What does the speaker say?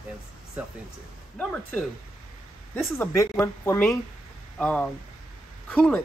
self into. Number two, this is a big one for me. Coolant.